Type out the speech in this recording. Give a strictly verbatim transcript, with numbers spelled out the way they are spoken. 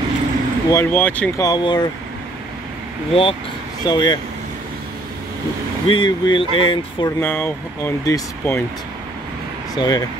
While watching our walk. So yeah, we will end for now on this point. So yeah.